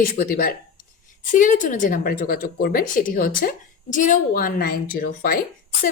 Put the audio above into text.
বৃহস্পতিবার। সিরিয়ালের জন্য যে নাম্বারে যোগাযোগ করবেন সেটি হচ্ছে 01905।